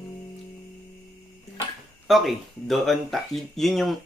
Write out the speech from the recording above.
Okay, doon yun yung